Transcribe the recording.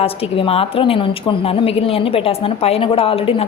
ప్లాస్టిక్వి మాత్రం నేను ఉంచుకుంటున్నాను, మిగిలినవన్నీ పెట్టేస్తున్నాను. పైన కూడా ఆల్రెడీ నాకు.